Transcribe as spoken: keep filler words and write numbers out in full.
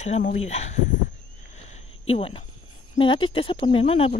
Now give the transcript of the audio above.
La movida. Y bueno, me da tristeza por mi hermana.